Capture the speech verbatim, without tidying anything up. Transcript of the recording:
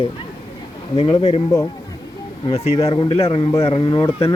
നിങ്ങൾ വരുമ്പോൾ സീതാർകുണ്ടിൽ ഇറങ്ങുമ്പോൾ ഇറങ്ങുന്നിടത്ത് തന്നെ.